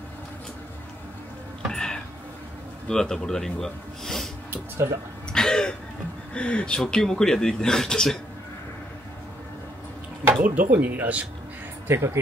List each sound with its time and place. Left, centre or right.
1.7 s a sound: centre
2.9 s speech: centre
4.5 s music: right
5.3 s throat clearing: centre
6.3 s speech: centre
10.4 s speech: right
11.9 s speech: right